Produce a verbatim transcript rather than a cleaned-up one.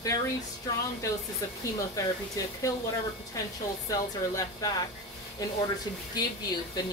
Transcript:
Very strong doses of chemotherapy to kill whatever potential cells are left back in order to give you the